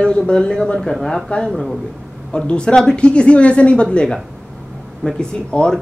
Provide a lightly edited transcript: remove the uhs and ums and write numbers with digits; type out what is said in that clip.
हो जो बदलने का मन कर रहा है, आप कायम रहोगे। और दूसरा भी ठीक इसी वजह से नहीं बदलेगा, मैं किसी और।